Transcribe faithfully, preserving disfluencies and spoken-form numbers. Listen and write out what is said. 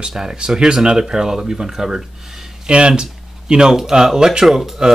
So here's another parallel that we've uncovered. And, you know, uh, electro... Uh,